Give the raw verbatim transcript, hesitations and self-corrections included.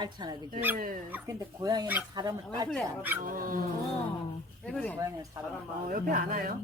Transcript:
깔잖아, 그지? 네. 근데 고양이는 사람을 깔지 않아. 어. 왜 그래? 고양이는 사람을. 어, 옆에 안 와요?